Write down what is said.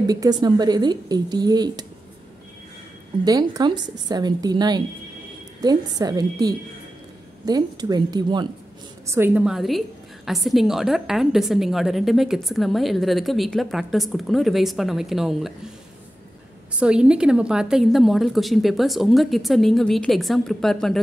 Biggest number எது? 88. Then comes 79, then 70, then 21. So இந்த மாதிரி ascending order and descending order ரெண்டுமே கிட்ஸுக்கு நம்ம எழுதுறதுக்கு வீட்டில் ப்ராக்டிஸ் கொடுக்கணும், ரிவைஸ் பண்ண வைக்கணும் அவங்கள. ஸோ இன்றைக்கி நம்ம பார்த்த இந்த model question papers உங்கள் கிட்ஸை நீங்கள் வீட்டில் எக்ஸாம் ப்ரிப்பேர் பண்ணுற.